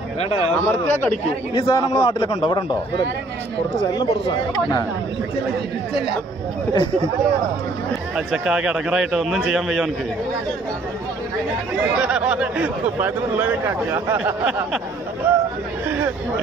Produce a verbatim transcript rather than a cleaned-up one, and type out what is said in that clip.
അമർത്തിയാ കടിക്കും. ഈ സാധനം നമ്മളെ നാട്ടിലൊക്കെ ഉണ്ടോ? ഇവിടെ ഉണ്ടോ? പുറത്ത് എല്ലാം പുറത്ത് സാധനം. ആ. ആ ചെക്കാകെ അടങ്ങറായിട്ട് ഒന്നും ചെയ്യാൻ വയ്യ എനിക്ക്. കുപ്പായത്തിനുള്ളവരെ കാക്കുക.